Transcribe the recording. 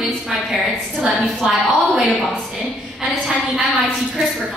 Convinced my parents to let me fly all the way to Boston and attend the MIT CRISPR.